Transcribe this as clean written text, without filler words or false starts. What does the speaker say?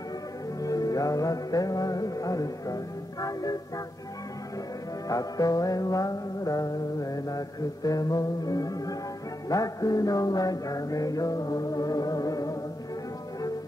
幸せはあるさ。たとえ笑えなくても泣くのはやめよう。